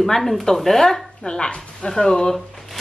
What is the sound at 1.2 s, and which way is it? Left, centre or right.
Speech, left.